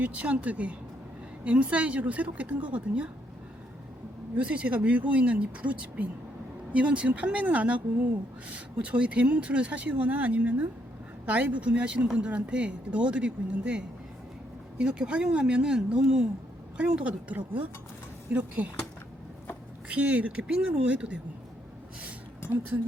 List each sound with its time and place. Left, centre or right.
0.0 s speech: centre
4.4 s speech: centre
19.9 s speech: centre